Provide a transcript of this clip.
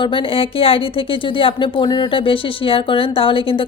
করবেন। একই আইডি থেকে যদি আপনি 15টা বেশি শেয়ার করেন তাহলে কিন্তু